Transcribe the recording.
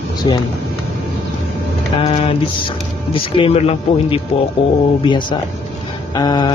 So yan. Disclaimer lang po, hindi po ako bihasa.